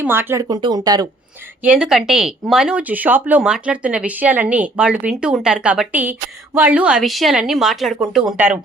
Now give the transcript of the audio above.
మాట్లాడుకుంటూ ఉంటారు. ఎందుకంటే మనోజ్ షాప్లో మాట్లాడుతున్న విషయాలన్నీ వాళ్ళు వింటూ ఉంటారు కాబట్టి వాళ్ళు ఆ విషయాలన్నీ మాట్లాడుకుంటూ ఉంటారు.